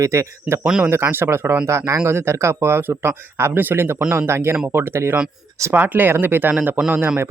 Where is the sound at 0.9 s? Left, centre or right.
Right.